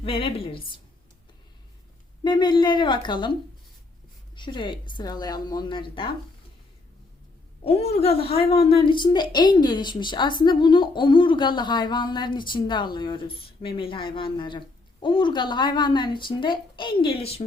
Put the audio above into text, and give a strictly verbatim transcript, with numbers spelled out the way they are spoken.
Verebiliriz. Memelilere bakalım. Şuraya sıralayalım onları da. Omurgalı hayvanların içinde en gelişmiş. Aslında bunu omurgalı hayvanların içinde alıyoruz memeli hayvanları. Omurgalı hayvanların içinde en gelişmiş.